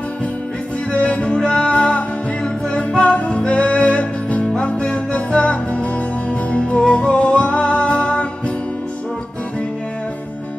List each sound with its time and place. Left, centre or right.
0.9 s music: left